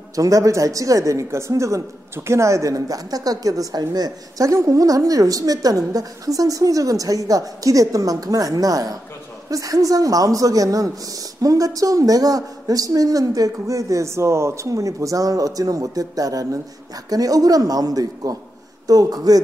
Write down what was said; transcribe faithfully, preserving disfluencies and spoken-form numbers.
정답을 잘 찍어야 되니까 성적은 좋게 나와야 되는데 안타깝게도 삶에 자기는 공부 나름대로 열심히 했다는데 항상 성적은 자기가 기대했던 만큼은 안 나와요. 그렇죠. 그래서 항상 마음속에는 뭔가 좀 내가 열심히 했는데 그거에 대해서 충분히 보상을 얻지는 못했다라는 약간의 억울한 마음도 있고 또 그거에